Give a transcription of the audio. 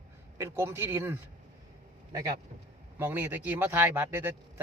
เป็นกรมที่ดิน นะครับ มองนี่ตะกี้มาถ่ายบัตรได้แต่